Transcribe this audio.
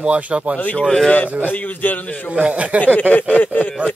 Washed up on shore. I think he was dead on the shore. Yeah.